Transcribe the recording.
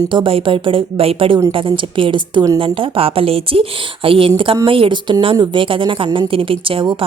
ఎంతో భయపడి ఉంటుందని చెప్పి ఏడుస్తూ ఉందంట. పాప లేచి, ఎందుకమ్మా ఏడుస్తున్నావు, నువ్వే కదా నాకు అన్నం తినిపించావు.